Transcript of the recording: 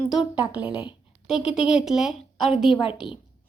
दूध टाकलेलं आहे. ते किती घेतलं आहे? अर्धी वाटी.